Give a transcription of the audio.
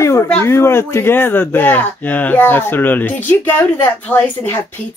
You were together there. Yeah, absolutely. Did you go to that place and have pizza?